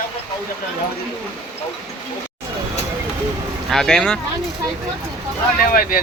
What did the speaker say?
આ કઈમાં? લેવાય.